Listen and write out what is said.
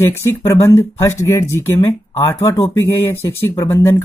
शैक्षिक प्रबंध first grade GK में आठवां टॉपिक है ये शैक्षिक प्रबंधन।